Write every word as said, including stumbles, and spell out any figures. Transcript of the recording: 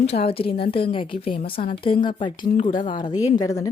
சாவச்சேரியும் தான் தேங்காய்க்கு ஃபேமஸ். ஆனால் தேங்காய் பால் டின் கூட வாரது ஏன் வருதுன்னு.